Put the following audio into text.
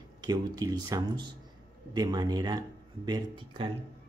Que utilizamos de manera vertical.